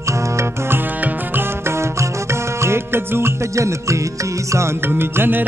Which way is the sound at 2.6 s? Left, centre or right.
Right.